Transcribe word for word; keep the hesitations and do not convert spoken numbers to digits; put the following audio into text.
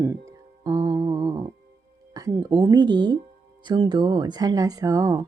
어, 한 오 밀리미터 정도 잘라서.